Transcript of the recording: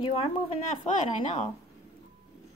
You are moving that foot, I know.